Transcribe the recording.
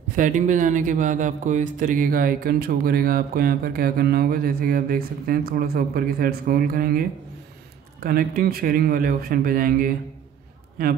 Setting पे जाने के बाद आपको इस तरीके का आइकन शो करेगा। आपको यहाँ पर क्या करना होगा, जैसे कि आप देख सकते हैं थोड़ा सा ऊपर की साइड स्क्रॉल करेंगे, कनेक्टिंग शेयरिंग वाले ऑप्शन पे जाएंगे। यहाँ।